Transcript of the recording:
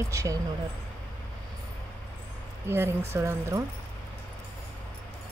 செயினோட இயரிங்ஸோட வந்துடும்.